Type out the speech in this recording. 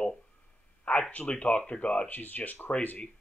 Actually talk to God. She's just crazy.